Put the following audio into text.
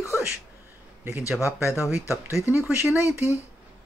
खुश, लेकिन जब आप पैदा हुई तब तो इतनी खुशी नहीं थी।